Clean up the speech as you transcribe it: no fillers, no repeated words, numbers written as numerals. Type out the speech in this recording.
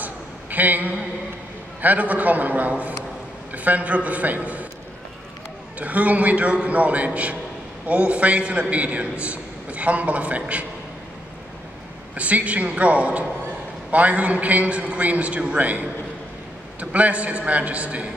King, Head of the Commonwealth, Defender of the Faith, to whom we do acknowledge all faith and obedience with humble affection, beseeching God, by whom kings and queens do reign, to bless his Majesty.